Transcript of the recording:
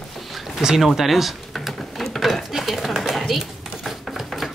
Does he know what that is? Your birthday gift from Daddy.